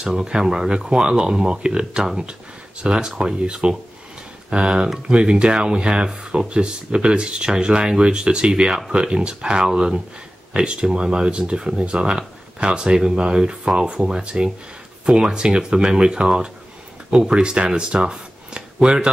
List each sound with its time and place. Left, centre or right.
0.1 s speech: centre